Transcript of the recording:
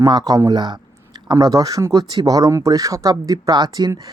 মা কমলা। আমরা দর্শন করছি বহরমপুরের শতাব্দী প্রাচীন।